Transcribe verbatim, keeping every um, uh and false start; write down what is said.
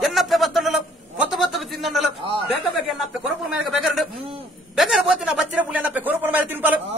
ಎನ್ನಪ್ಪೆ ಬತ್ತಂಡಲ ಕೊತ್ತ ಬತ್ತ ತಿಂದಂಡಲ ಬೇಗ ಬೇಗ ಎನ್ನಪ್ಪೆ ಕೊರಪುನ ಮೇಲೆ ಬೆಗರಡು ಬೆಗರ ಬೋತಿನ ಬಚ್ಚಿನ ಪುಲಿ ಎನ್ನಪ್ಪೆ ಕೊರಪುನ ಮೇಲೆ ತಿನ್ಪಲು.